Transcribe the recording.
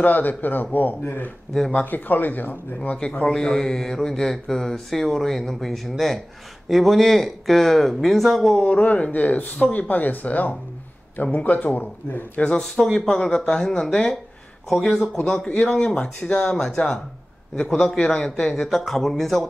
대표라고 네. 이제 마켓 컬리죠. 네. 마켓 컬리로 이제 그 CEO로 있는 분이신데 이분이 그 민사고를 이제 수석 입학했어요. 문과 쪽으로. 네. 그래서 수석 입학을 갖다 했는데 거기에서 고등학교 1학년 마치자마자 이제 고등학교 1학년 때 이제 딱 가본 민사고.